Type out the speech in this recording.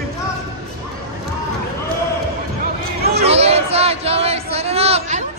Control the inside, Joey. Set it up.